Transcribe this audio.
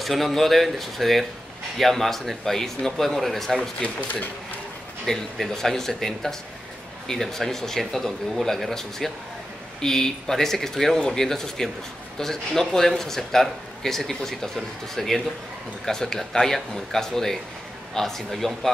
No deben de suceder ya más en el país. No podemos regresar a los tiempos de los años 70 y de los años 80 donde hubo la guerra sucia, y parece que estuviéramos volviendo a esos tiempos. Entonces no podemos aceptar que ese tipo de situaciones esté sucediendo, como el caso de Tlataya, como el caso de Sinayompa,